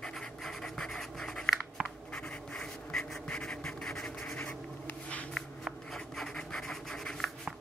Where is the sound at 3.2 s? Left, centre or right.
Centre.